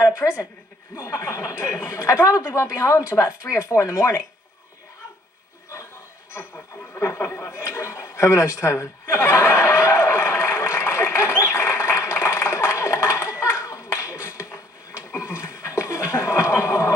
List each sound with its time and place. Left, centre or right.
0.0 s a sound: left
0.9 s speech: left
7.0 s speech: left
7.6 s chuckle: left